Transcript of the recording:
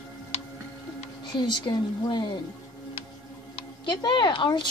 Who's gonna win? Get better, Archer.